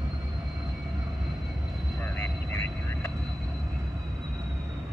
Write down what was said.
Fire 23.